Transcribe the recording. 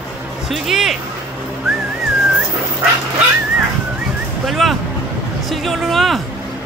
슬기! 빨리 와! 슬기 얼른 와!